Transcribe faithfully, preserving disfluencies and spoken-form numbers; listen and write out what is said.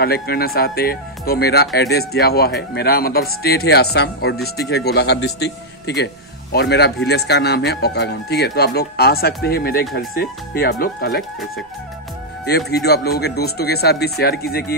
Collect करना चाहते हैं तो मेरा एड्रेस दिया हुआ है। मेरा मतलब स्टेट है आसाम और डिस्ट्रिक्ट है गोलाघाट डिस्ट्रिक्ट, ठीक है। और मेरा विलेज का नाम है ओकागन, ठीक है। तो आप लोग आ सकते हैं, मेरे घर से भी आप लोग कलेक्ट कर सकते हैं। ये वीडियो आप लोगों के दोस्तों के साथ भी शेयर कीजिए कि।